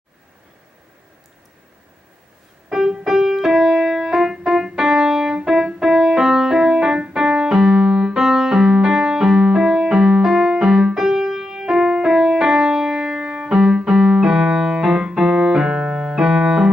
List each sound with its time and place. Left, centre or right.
2.7 s music: centre
4.5 s keyboard: centre
5.8 s music: centre
10.2 s music: centre
10.6 s music: centre
14.3 s keyboard: centre
15.7 s keyboard: centre